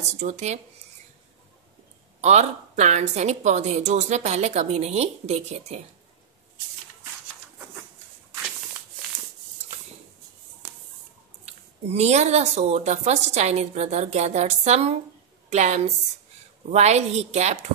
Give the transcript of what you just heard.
जो थे और प्लांट्स यानी पौधे जो उसने पहले कभी नहीं देखे थे। Near the shore, the first Chinese brother gathered some clams while he kept